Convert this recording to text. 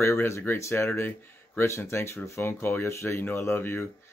Everybody has a great Saturday. Gretchen, thanks for the phone call yesterday. You know I love you.